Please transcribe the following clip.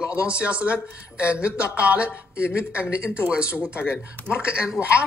Go'doon siyaasadeed, mid dhaqaale iyo mid amni inta waa isugu tageen. Marka waxaa.